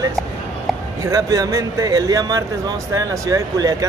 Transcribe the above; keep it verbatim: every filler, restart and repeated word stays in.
Y rápidamente, el día martes vamos a estar en la ciudad de Culiacán.